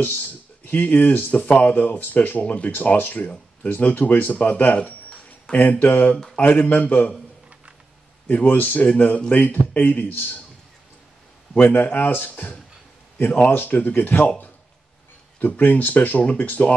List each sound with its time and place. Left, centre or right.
0.7 s speech: left
8.3 s speech: left
11.6 s speech: left
15.3 s speech: left